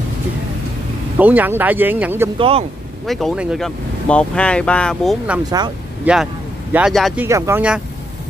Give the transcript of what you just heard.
Cụ nhận đại diện nhận giùm con. Mấy cụ này người cầm 1 2 3 4 5 6. Dạ. Dạ dạ chi cầm con nha.